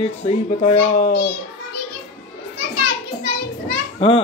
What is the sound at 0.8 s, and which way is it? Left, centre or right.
Speech, left.